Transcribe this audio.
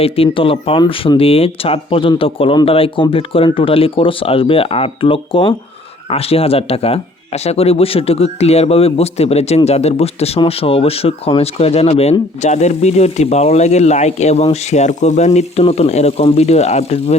এই তিনতলা ফাউন্ডেশন দিয়ে ছাদ পর্যন্ত কলম ঢালাই কমপ্লিট করেন, টোটালি খরচ আসবে 8,80,000 টাকা। আশা করি বিষয়টুকু ক্লিয়ারভাবে বুঝতে পেরেছেন। যাদের বুঝতে সমস্যা অবশ্যই কমেন্টস করে জানাবেন। যাদের ভিডিওটি ভালো লাগে লাইক এবং শেয়ার করবেন। নিত্য নতুন এরকম ভিডিও আপডেট।